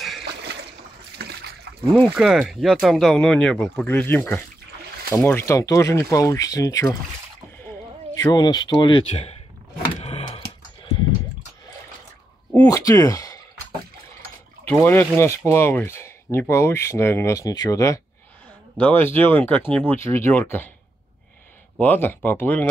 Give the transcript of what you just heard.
Ну-ка, я там давно не был, поглядим-ка. А может, там тоже не получится ничего. Что у нас в туалете? Ух ты! Туалет у нас плавает. Не получится, наверное, у нас ничего, да? Давай сделаем как-нибудь ведерко. Ладно, поплыли.